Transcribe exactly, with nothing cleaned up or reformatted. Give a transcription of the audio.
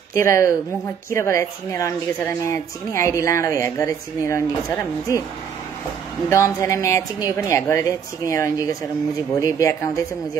तेरो मुखमा किरा परेर चिक्ने रन्डीको छोरा म्या चिक्ने आइडी लाँडो ह्याक गरेर चिक्ने रन्डीको छोरा मुजी। दम छैन म्या चिक्ने, यो पनि ह्याक गरेर चिक्ने रन्डीको छोरा मुजी। भोलि ब्याक आउँदैछ मुजी।